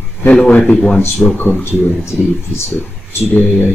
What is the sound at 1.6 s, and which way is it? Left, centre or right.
Speech, left.